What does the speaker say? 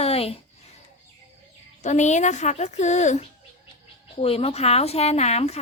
ย ตัวนี้นะคะก็คือ ขุยมะพร้าวแช่น้ำค่ะ